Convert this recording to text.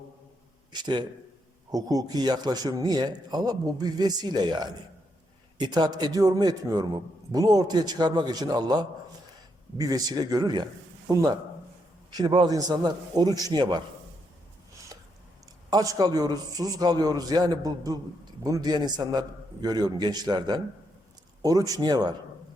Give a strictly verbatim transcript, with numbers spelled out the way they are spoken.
işte hukuki yaklaşım niye? Allah bu bir vesile yani. İtaat ediyor mu etmiyor mu? Bunu ortaya çıkarmak için Allah bir vesile görür ya. Bunlar. Şimdi bazı insanlar oruç niye var? Aç kalıyoruz, susuz kalıyoruz. Yani bu, bu, bunu diyen insanlar görüyorum gençlerden. Oruç niye var?